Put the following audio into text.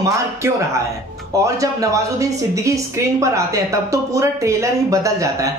मार क्यों रहा है। और जब नवाजुद्दीन सिद्दीकी स्क्रीन पर आते हैं तब तो पूरा ट्रेलर ही बदल जाता है।